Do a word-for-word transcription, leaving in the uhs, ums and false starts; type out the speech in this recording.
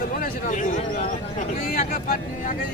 Loan వేసేటానికి.